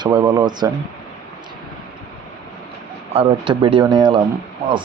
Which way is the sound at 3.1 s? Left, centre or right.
Right.